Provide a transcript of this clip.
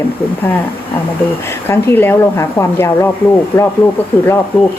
ผืนผ้าเอามาดู ครั้งที่แล้วเราหาความยาวรอบลูก รอบลูกก็คือรอบลูก